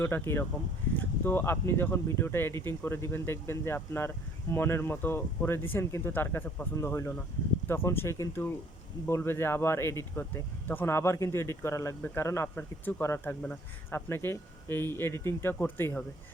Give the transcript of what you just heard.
ভিডিওটা কীরকম। তো আপনি যখন ভিডিওটা এডিটিং করে দিবেন, দেখবেন যে আপনার মনের মতো করে দিছেন, কিন্তু তার কাছে পছন্দ হইল না, তখন সে কিন্তু বলবে যে আবার এডিট করতে, তখন আবার কিন্তু এডিট করা লাগবে, কারণ আপনার কিচ্ছু করার থাকবে না, আপনাকে এই এডিটিংটা করতেই হবে।